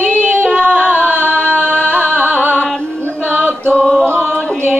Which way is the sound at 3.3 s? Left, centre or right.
Right.